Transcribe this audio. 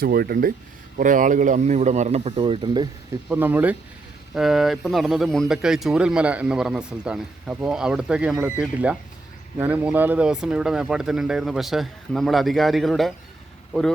പോയിട്ടുണ്ട്. കുറേ ആളുകൾ അന്ന് ഇവിടെ മരണപ്പെട്ടു പോയിട്ടുണ്ട്. ഇപ്പം നമ്മൾ ഇപ്പം നടന്നത് മുണ്ടക്കൈ ചൂരൽമല എന്ന് പറയുന്ന സ്ഥലത്താണ്. അപ്പോൾ അവിടത്തേക്ക് നമ്മൾ എത്തിയിട്ടില്ല. ഞാൻ 3-4 ദിവസം ഇവിടെ മേപ്പാടി തന്നെ ഉണ്ടായിരുന്നു. പക്ഷേ നമ്മൾ അധികാരികളുടെ ഒരു